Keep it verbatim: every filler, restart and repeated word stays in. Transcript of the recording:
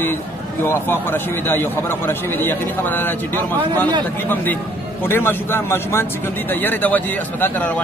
You افواه خوره شوې ده، you خبره خوره شوې ده. یقیني خبره ده چې ډېر ماشومانو تکلیف هم دی، خو ډېر ماشومان ماشومان چې کوم دي د یرې د وجې هسپتال ته را روان.